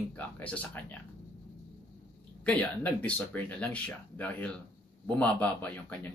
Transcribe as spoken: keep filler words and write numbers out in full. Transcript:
Ka kaysa sa kanya. Kaya nag-disappear na lang siya dahil bumababa yung kanyang.